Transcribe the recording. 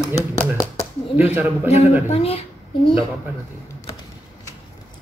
Gimana? Dia cara bukanya kan ada. Jangan lupa nih ya. Ini. Nggak apa-apa nanti.